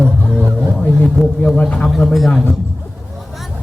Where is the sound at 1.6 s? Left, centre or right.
Centre.